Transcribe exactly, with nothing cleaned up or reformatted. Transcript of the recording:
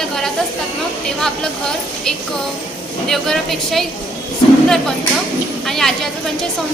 घरात असतात ना, तेव्हा आपलं घर एक अ, देवघरापेक्षाही सुंदर बनतं आणि आजी आजोबांचे.